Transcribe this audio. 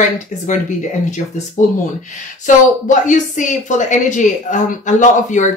Is going to be the energy of this full moon. So what you see for the energy, a lot of you are